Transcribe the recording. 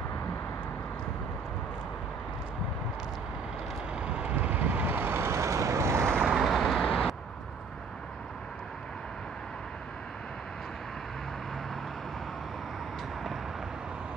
(no speech)